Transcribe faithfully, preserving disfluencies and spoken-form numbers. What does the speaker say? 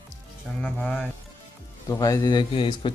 चलना भाई। तो गाइस ये देखिए इसको।